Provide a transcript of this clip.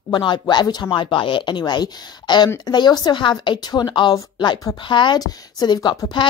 Every time I buy it anyway. They also have a ton of like prepared, so they've got prepared.